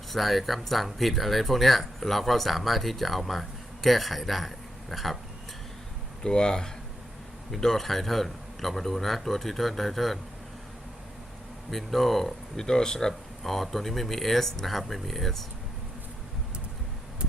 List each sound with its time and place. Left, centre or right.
0.1 s speech: centre
6.2 s speech: centre
7.5 s speech: centre
11.7 s speech: centre
12.5 s speech: centre